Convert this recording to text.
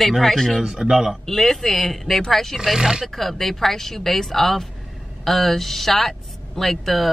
They price you $1. Listen, they price you based off the cup. They price you based off shots, like the.